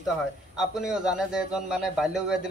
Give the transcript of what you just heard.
হয়। আপুনিও জানে যে এজন মানে বাল্য বিবাহ।